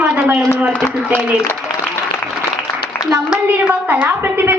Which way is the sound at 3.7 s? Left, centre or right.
Right.